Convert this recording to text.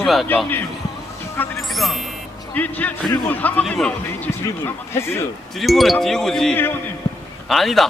할까? 축하드립니다. 2779 3번 드리블, 드리블, 패스. 드리블은 디에고지. 아니다.